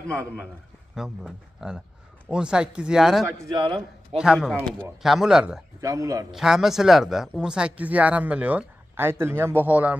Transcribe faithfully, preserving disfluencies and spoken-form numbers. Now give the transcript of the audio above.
Aytmadim mana. Ana. O'n sakkiz yarim. Sakkiz yarim. Kami kami bor. Kami ularda. Kami ularda. Kami sizlarda o'n sakkiz yarim million aytilgan baholar.